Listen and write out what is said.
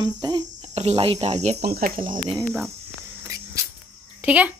और लाइट आ गई, पंखा चला दें बाप, ठीक है।